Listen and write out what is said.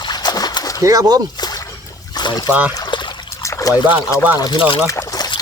โอเคครับผม ปล่อยปลา ปล่อยบ้างเอาบ้างนะพี่น้องเนาะ